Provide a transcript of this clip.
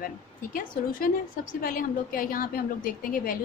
ठीक है, सोल्यूशन है। सबसे पहले हम लोग क्या, यहाँ पे हम लोग देखते हैं कि वैल्यू।